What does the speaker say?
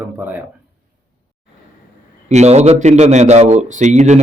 പറയാം. ലോകത്തിന്റെ നേതാവ് സയ്യിദുനാ.